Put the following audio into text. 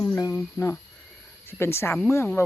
มหนึ่งเนาะ สิเป็นสามเมือง